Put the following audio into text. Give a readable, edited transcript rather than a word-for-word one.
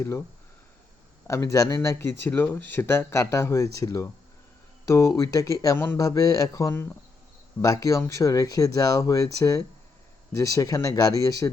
আমি জানি না কি ছিল, সেটা কাটা হয়েছিল। তো ওইটাকে এমনভাবে এখন বাকি অংশ রেখে যাওয়া হয়েছে যে সেখানে গাড়ি এসে।